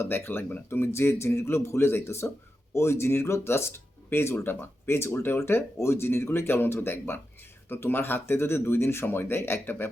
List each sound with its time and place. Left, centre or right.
0.0 s speech: left